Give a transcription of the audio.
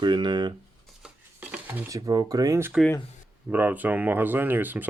Не типу української. Брав в цьому магазині.